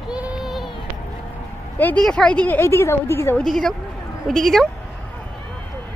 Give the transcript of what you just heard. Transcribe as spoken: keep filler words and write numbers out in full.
এইদিকে এইদিকে, এইদিকে যাও, ওইদিকে যাও, ওইদিকে যাও, ওইদিকে যাও।